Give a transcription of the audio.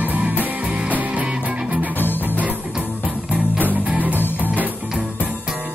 (no speech)